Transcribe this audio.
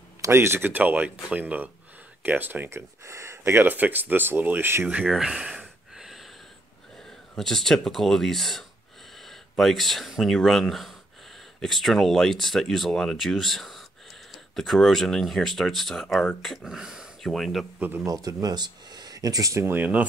As you can tell, I cleaned the gas tank, and I got to fix this little issue here, which is typical of these bikes. When you run external lights that use a lot of juice, the corrosion in here starts to arc, and you wind up with a melted mess. Interestingly enough,